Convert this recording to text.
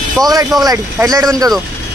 Fog light, fog light, headlight बंद कर दो।